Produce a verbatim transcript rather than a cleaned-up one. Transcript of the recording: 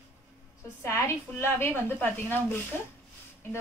so sari ஃபுல்லாகவே வந்து பார்த்தீங்கன்னா உங்களுக்கு இந்த